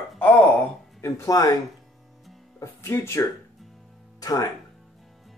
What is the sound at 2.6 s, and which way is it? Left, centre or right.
Speech, left.